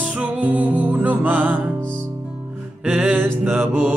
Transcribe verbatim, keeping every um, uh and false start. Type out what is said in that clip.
Uno más. Esta voz.